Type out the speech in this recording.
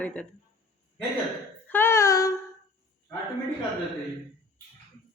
त्यात. ह्याच्यात? हा. ऑटोमॅटिक आत जाते.